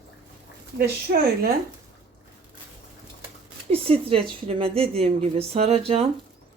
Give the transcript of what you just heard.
Ve şöyle bir streç filme dediğim gibi saracağım.